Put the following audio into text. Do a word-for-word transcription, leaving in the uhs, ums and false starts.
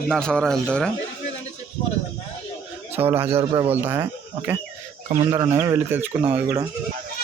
ಹದಿನಾರು ಸಾವಿರ ಹೇಳ್ತವ್ರೆ. सोलह हज़ार रुपये बोलता है. ఓకే, ఇంకా ముందర ఉన్నాయి, వెళ్ళి తెలుసుకుందాం అవి కూడా.